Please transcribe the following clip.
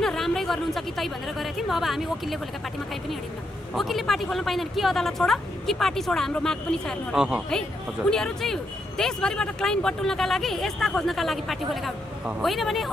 राम्रै गर्नुहुन्छ कि तै भनेर गरेको थियौँ। अब हामी वकिलले खोलेका पार्टीमा कहीँ पनि हिँडिन्न। वकिलले पार्टी खोल्न पाइँदैन, कि अदालत छोड कि पार्टी छोड, हाम्रो माग पनि छ हेर्नु होला है। उनीहरू चाहिँ देशभरिबाट क्लाइन्ट बटुल्नका लागि यस्ता खोज्नका लागि पार्टी खोलेका हुन्, होइन भने।